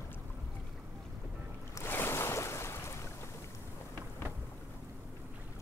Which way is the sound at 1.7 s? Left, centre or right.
Left.